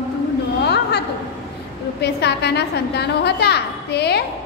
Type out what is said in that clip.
ન હતું. રૂપેશ કાકાના સંતાનો હતા તે.